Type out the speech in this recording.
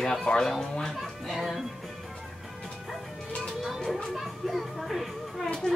See how far that one went? Yeah.